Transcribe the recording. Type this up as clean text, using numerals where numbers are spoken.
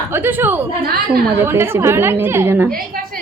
খুব মজা পেয়েছে বেলুন নিয়ে দুজনা।